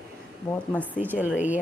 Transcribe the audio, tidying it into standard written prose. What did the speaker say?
बहुत मस्ती चल रही है।